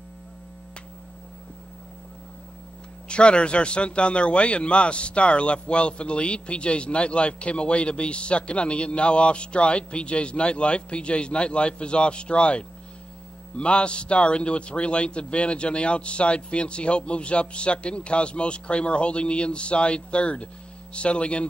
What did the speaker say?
Trotters are sent on their way, and Ma Star left well for the lead. PJ's Nightlife came away to be second on the now off stride. PJ's Nightlife is off stride. Ma Star into a three-length advantage on the outside. Fancy Hope moves up second. Cosmos Kramer holding the inside third. Settling in.